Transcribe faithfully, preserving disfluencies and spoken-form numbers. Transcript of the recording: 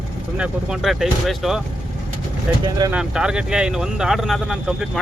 ಸುಮ್ಮನೆ ಕೂತ್ಕೊಂಡ್ರೆ time waste. ಯಾಕೆಂದರೆ ನಾನು ಟಾರ್ಗೆಟ್ಗೆ ಇನ್ನು ಒಂದು ಆರ್ಡ್ರನ್ನಾದರೂ ನಾನು ಕಂಪ್ಲೀಟ್.